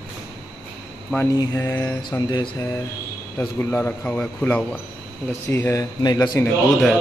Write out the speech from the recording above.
पानी है, संदेश है, रसगुल्ला रखा हुआ है खुला हुआ, लस्सी है, नहीं लस्सी नहीं दूध है।